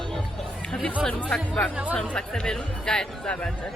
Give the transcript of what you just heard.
Hafif sarımsaklı, ben sarımsak severim. Gayet güzel bence.